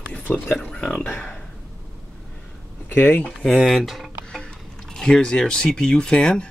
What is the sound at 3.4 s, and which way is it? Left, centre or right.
Speech, centre.